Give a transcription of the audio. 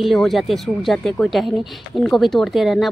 गीले हो जाते, सूख जाते कोई टहनी, इनको भी तोड़ते रहना।